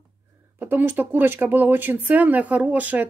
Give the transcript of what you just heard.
Потому что курочка была очень ценная, хорошая.